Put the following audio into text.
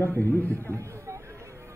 Gagné cette course.